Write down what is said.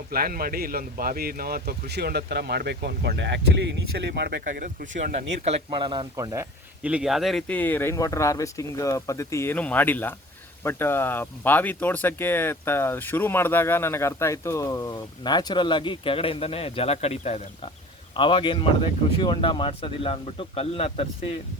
Plan ಮಾಡಿ ಇಲ್ಲೊಂದು ಬಾವಿನೋ ಅಥವಾ ಕೃಷಿ ಹೊಂಡದ ಥರ ಮಾಡಬೇಕು ಅಂದ್ಕೊಂಡೆ. ಆ್ಯಕ್ಚುಲಿ ಇನಿಷಿಯಲಿ ಮಾಡಬೇಕಾಗಿರೋದು ಕೃಷಿ ಹೊಂಡ, ನೀರು ಕಲೆಕ್ಟ್ ಮಾಡೋಣ ಅಂದ್ಕೊಂಡೆ. ಇಲ್ಲಿಗೆ ಯಾವುದೇ ರೀತಿ rain water harvesting ಪದ್ಧತಿ ಏನೂ ಮಾಡಿಲ್ಲ. ಬಟ್ ಬಾವಿ ತೋಡ್ಸೋಕ್ಕೆ ಶುರು ಮಾಡಿದಾಗ ನನಗೆ ಅರ್ಥ ಆಯಿತು, ನ್ಯಾಚುರಲ್ ಆಗಿ ಕೆಳಗಡೆಯಿಂದನೇ ಜಲ ಕಡಿತಾ ಇದೆ ಅಂತ. ಆವಾಗ ಏನು ಮಾಡಿದೆ, ಕೃಷಿ ಹೊಂಡ ಮಾಡಿಸೋದಿಲ್ಲ ಅಂದ್ಬಿಟ್ಟು ಕಲ್ಲನ್ನ ತರಿಸಿ.